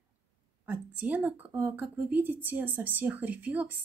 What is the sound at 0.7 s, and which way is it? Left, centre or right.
Speech, right.